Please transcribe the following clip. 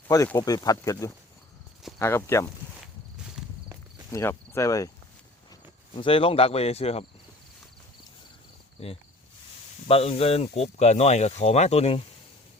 พอจะกบไปผัดเผ็ดอยู่ หากับแก้ม นี่ครับใส่ไป มันใส่ล่องดักไปเชื่อครับ นี่ บางเอิญกบกับน้อยกับเขามาตัวหนึ่ง